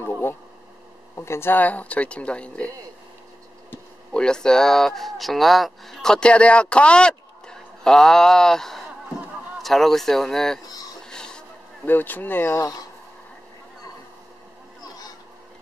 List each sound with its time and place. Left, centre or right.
0.0 s a sound: left
1.1 s speech: left; by 2.7 s centre
4.1 s speech: centre
11.1 s a sound: centre
11.8 s speech: left
12.5 s speech: left